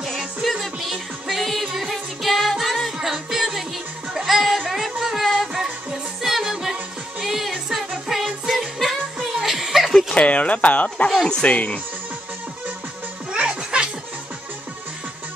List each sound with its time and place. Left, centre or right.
0.4 s music: centre
9.4 s chuckle: centre
10.1 s speech: left
11.2 s speech: centre
11.5 s speech: left
13.3 s music: centre